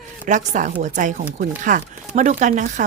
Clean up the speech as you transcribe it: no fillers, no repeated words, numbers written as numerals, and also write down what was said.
รักษาหัวใจของคุณค่ะ มาดูกันนะคะ